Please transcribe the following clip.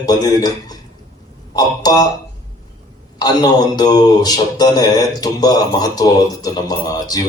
ಬಂದಿದ್ದೀನಿ. ಅಪ್ಪ ಅನ್ನೋ ಒಂದು ಶಬ್ದನೇ ತುಂಬಾ ಮಹತ್ವವಾದದ್ದು ನಮ್ಮ ಜೀವನ.